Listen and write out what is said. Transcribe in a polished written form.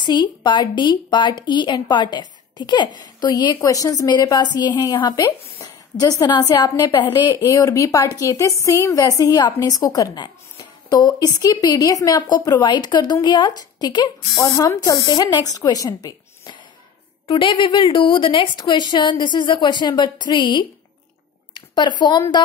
C, part D, part E and part F. ठीक है, तो ये क्वेश्चंस मेरे पास ये हैं यहाँ पे। जिस तरह से आपने पहले ए और बी पार्ट किए थे सेम वैसे ही आपने इसको करना है। तो इसकी पीडीएफ मैं आपको प्रोवाइड कर दूंगी आज, ठीक है। और हम चलते हैं नेक्स्ट क्वेश्चन पे। Today we will do the next question. This is the question number 3. Perform the